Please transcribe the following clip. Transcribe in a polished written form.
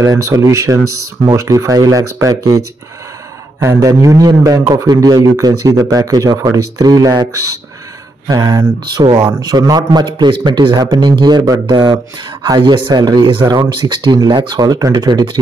And Solutions, mostly 5 lakhs package. And then Union Bank of India, you can see the package offered is 3 lakhs and so on. So not much placement is happening here, but the highest salary is around 16 lakhs for the 2023.